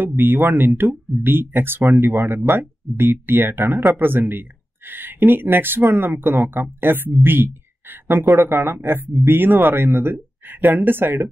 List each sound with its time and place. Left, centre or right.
0.0 s speech: right